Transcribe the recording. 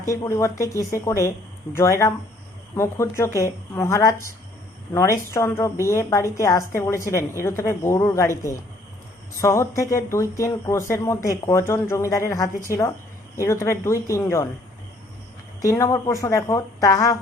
হাতির পরিবর্তে কিসে করে জয়রাম মুখুজ্জেকে মহারাজ নরেশচন্দ্র বিয়ে বাড়িতে আসতে বলেছিলেন? এর উত্তর হবে গরুর গাড়িতে। শহর থেকে 2-3 ক্রোশের মধ্যে কজন জমিদারের হাতি ছিল? এর উত্তর হবে 2-3 জন। 3 নম্বর প্রশ্ন দেখো, তাহা